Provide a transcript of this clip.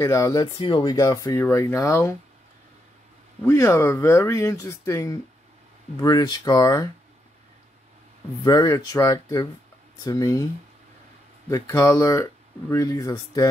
It out. Let's see what we got for you right now. We have a very interesting British car. Very attractive to me. The color really is a